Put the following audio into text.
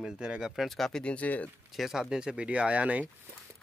मिलते रहेगा। फ्रेंड्स काफ़ी दिन से 6-7 दिन से वीडियो आया नहीं।